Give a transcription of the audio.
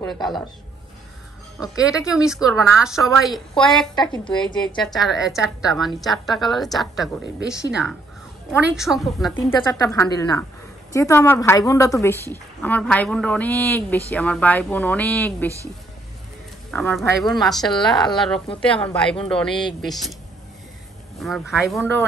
করে কালার। ওকে, এটা কেউ মিস করবে না। আর সবাই কয়েকটা কিন্তু এই যে চারটা, মানে চারটা কালারে চারটা করে, বেশি না, অনেক সংখ্যক না, তিনটা চারটা ভান্ডিল না। যেহেতু আমার ভাই বোনরা তো বেশি, আমার ভাই বোনরা অনেক বেশি, আমার ভাই বোন অনেক বেশি, আমার ভাই বোন মাশাআল্লাহ আল্লাহর রহমতে আমার ভাই বোনরা অনেক বেশি, আমার ভাই বোনরা।